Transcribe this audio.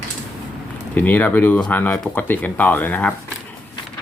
ทีนี้เราไปดูฮานอยปกติกันต่อเลยนะครับ